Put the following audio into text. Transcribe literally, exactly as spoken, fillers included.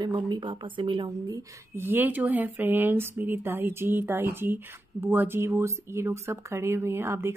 Mummy papa से मिलाऊंगी। ये जो है फ्रेंड्स मेरी ताई जी, ताई जी, बुआ जी, वो ये लोग सब खड़े हुए हैं, आप देख।